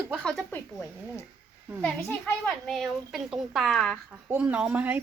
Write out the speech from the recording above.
ว่าเขาจะป่วยๆนิดนึงอะแต่ไม่ใช่ไข้หวัดแมวเป็นตรงตาค่ะ อุ้มน้องมาให้